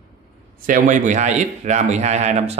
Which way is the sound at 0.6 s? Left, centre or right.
Right.